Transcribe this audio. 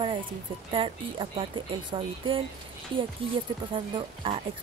Para desinfectar y aparte el Suavitel. Y aquí ya estoy pasando a